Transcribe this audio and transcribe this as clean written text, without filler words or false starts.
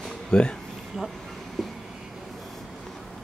왜? لا.